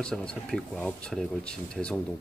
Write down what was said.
발상을 살피고 9차례에 걸친 대성동.